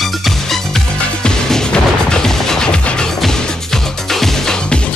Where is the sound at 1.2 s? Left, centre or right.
Centre.